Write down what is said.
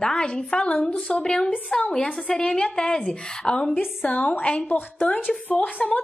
Falando sobre a ambição, e essa seria a minha tese. A ambição é importante força motora.